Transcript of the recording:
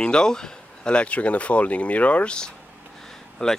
Window, electric and folding mirrors,